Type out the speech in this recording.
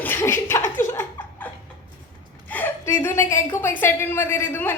टाकला. रिदूने काय खूप एक्सायटेडमध्ये रिदू.